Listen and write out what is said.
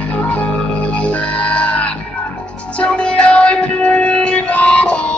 Tell me I.